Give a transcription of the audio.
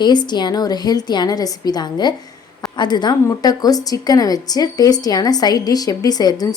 டேஸ்டியான ஒரு ஹெல்த்தியான ரெசிபி தாங்க. அதுதான் முட்டைக்கோஸ் சிக்கனை வச்சு டேஸ்டியான சைட் டிஷ் எப்படி செய்யறதுன்னு.